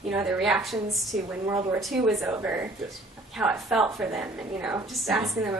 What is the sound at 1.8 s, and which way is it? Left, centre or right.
A woman's voice, centre.